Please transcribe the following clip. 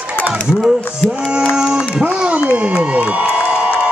First down, Comets!